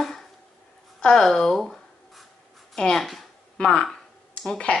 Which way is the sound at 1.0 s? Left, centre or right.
Centre.